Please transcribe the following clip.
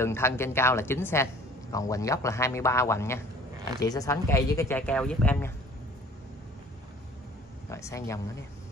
Đường thân trên cao là 9 cm, còn hoành gốc là 23 hoành nha. Anh chị sẽ sánh cây với cái chai keo giúp em nha. Rồi sang dòng nữa đi.